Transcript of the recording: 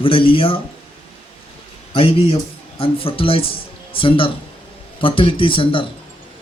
ഇവിടെ Liya IVF and fertility centre.